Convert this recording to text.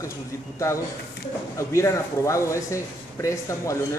Que sus diputados hubieran aprobado ese préstamo a Leonel.